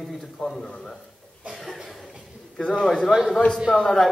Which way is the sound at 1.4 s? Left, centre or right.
Right.